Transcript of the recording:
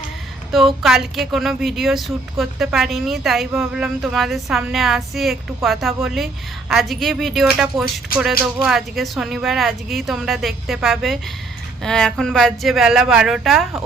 তো কালকে কোনো ভিডিও শ্যুট করতে পারিনি, তাই ভাবলাম তোমাদের সামনে আসি, একটু কথা বলি। আজকেই ভিডিওটা পোস্ট করে দেবো। আজকে শনিবার, আজকেই তোমরা দেখতে পাবে। এখন বাজছে বেলা 12টা।